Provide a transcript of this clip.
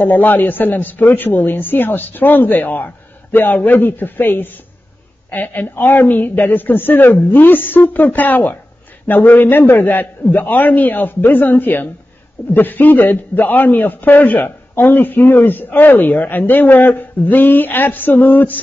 ﷺ spiritually and see how strong they are. They are ready to face an army that is considered the superpower. Now we remember that the army of Byzantium defeated the army of Persia only a few years earlier, and they were the absolute